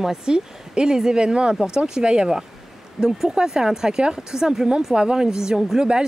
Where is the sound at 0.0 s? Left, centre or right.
Centre.